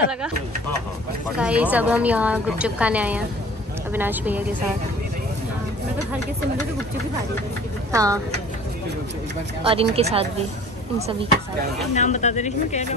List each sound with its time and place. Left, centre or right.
1.4 s a woman's voice: centre
7.9 s speech: centre
9.6 s speech: centre
11.9 s speech: left